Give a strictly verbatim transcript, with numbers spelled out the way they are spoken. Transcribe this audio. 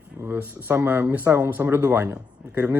Саме місцевому самоврядуванню, керівництву.